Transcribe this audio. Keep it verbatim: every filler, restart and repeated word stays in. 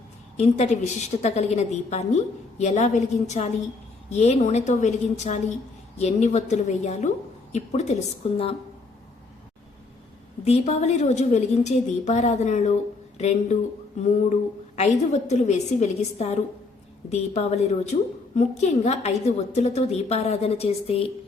ఇంతటి విశిష్టత కలిగిన దీపాన్ని ఎలా వెలిగించాలి, ఏ నూనెతో వెలిగించాలి, ఎన్ని ఒత్తులు వేయాలో ఇప్పుడు తెలుసుకుందాం. దీపావళి రోజు వెలిగించే దీపారాధనలో రెండు, మూడు, ఐదు ఒత్తులు వేసి వెలిగిస్తారు. దీపావళి రోజు ముఖ్యంగా ఐదు ఒత్తులతో దీపారాధన చేస్తే.